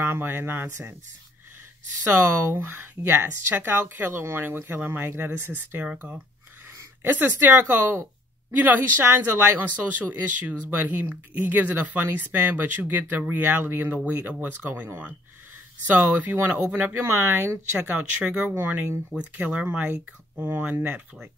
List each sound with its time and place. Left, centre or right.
0.0 s speech: right
2.0 s speech: right
15.9 s speech: centre
17.8 s speech: centre